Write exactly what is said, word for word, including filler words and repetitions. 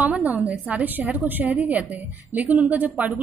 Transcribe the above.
Common noun है, सारे शहर को शहर ही कहते हैं, लेकिन उनका जब पार्टिकुलर।